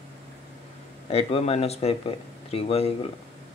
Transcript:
8y minus 5y, 3y ହେଇଗଲା।